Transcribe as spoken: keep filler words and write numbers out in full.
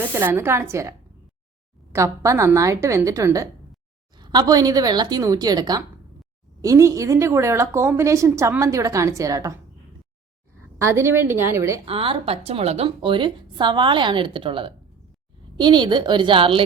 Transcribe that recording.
പരുവത്തിലാന്ന് കാണിച്ചു തരാം. കപ്പ നന്നായിട്ട് വെന്തിട്ടുണ്ട്. അപ്പോൾ ഇനി ഇത് വെള്ളത്തിൽ നൂറ്റിയെടുക്കാം. ഇനി ഇതിന്റെ കൂടെയുള്ള കോമ്പിനേഷൻ ചമ്മന്തിയുടെ കാണിച്ചു തരാം കേട്ടോ. അതിനുവേണ്ടി ഞാനിവിടെ ആറ് പച്ചമുളകും ഒരു സവാളയാണ് എടുത്തിട്ടുള്ളത്. ഇനി ഇത് ഒരു ജാറിലേക്ക്.